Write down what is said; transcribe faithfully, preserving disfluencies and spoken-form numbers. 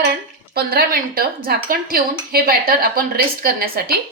कारण पंधरा मिनिटं झाकण ठेवून हे बॅटर आपण रेस्ट करण्यासाठी.